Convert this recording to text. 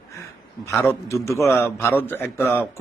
ভারত যুদ্ধ, ভারত একটা।